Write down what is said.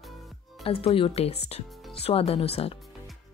As per your taste, स्वाद अनुसार।